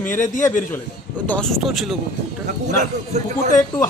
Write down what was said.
মেরে দিয়ে বেরিয়ে চলে যায়। ও তো অসুস্থ ছিল কুকুরটা। না, কুকুরটা একটু।